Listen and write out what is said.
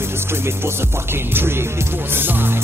Scream, it was a fucking dream. It was a night.